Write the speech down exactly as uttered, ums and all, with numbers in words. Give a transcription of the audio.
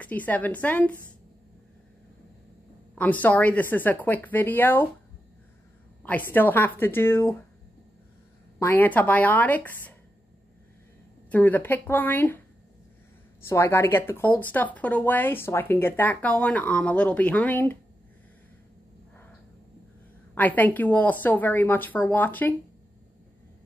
sixty-seven cents. I'm sorry this is a quick video. I still have to do my antibiotics through the P I C C line. So I gotta get the cold stuff put away so I can get that going. I'm a little behind. I thank you all so very much for watching.